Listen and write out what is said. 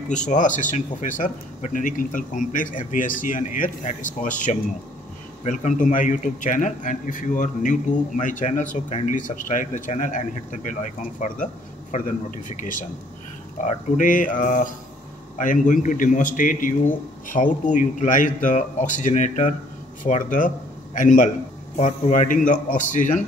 Kushwaha, Assistant Professor, Veterinary Clinical Complex, FVSc and AH at SKUAST Jammu. Welcome to my YouTube channel, and if you are new to my channel, so kindly subscribe the channel and hit the bell icon for the further notification. Today I am going to demonstrate you how to utilize the oxygenator for the animal for providing the oxygen.